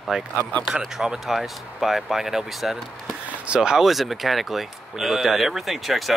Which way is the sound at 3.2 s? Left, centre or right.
Right.